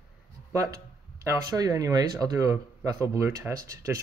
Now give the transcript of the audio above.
But I'll show you anyways. I'll do a methyl blue test to show.